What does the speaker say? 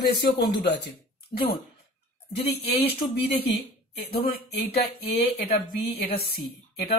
Ratio কোন দুটো আছে? দেখুন, যদি এ is to B দেখি, ধরুন এইটা এ, এটা বি, এটা সি, এটা।